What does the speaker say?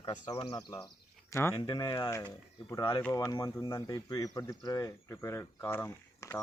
కష్టపడినట్లా. ఆ? వెంటనే ఇప్పుడు రాలేకో 1 మంత్ ఉందంటే ఇప్పటిప్పుడే ప్రిపేర్ కారం.